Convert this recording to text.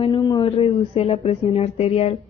Buen humor reduce la presión arterial.